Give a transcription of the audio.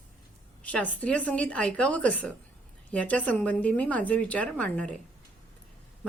शास्त्रीय संगीत ऐकावं कसं याच्या संबंधी मी माझे विचार मांडणार आहे.